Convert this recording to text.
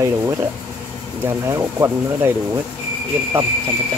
Đầy đủ hết á, dàn áo quần nó đầy đủ hết, yên tâm 100%.